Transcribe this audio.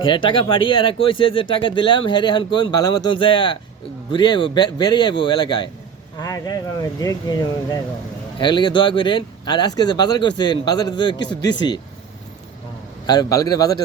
হ্যাঁ, টাকা পাঠিয়ে এরা কইছে যে টাকা দিলাম, হ্যাঁ এখন কোন ভালো মতন যায় ঘুরে আইবো, বেরিয়ে আইবো এলাকায়। হ্যাঁ, হ্যাঁ, লিগে দোয়া করেন। আর আজকে যে বাজার করছেন, বাজারে তো কিছু দিছি, আর ভালো করে বাজারটা।